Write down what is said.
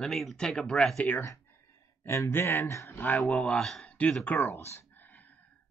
Let me take a breath here, and then I will do the curls.